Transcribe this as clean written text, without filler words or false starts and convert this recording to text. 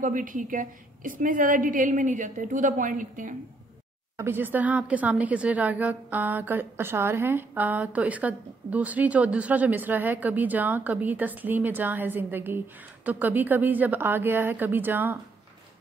का भी ठीक है। इसमें ज़्यादा डिटेल में नहीं जाते, to the point लिखते हैं। अभी जिस तरह आपके सामने खिज़्र रागा का अशार हैं, तो इसका दूसरा जो मिसरा है, कभी जाँ कभी तस्लीम जाँ है ज़िंदगी। तो कभी कभी जब आ गया है कभी जाँ।